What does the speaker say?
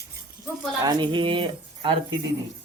आणि ही आरती दिदी.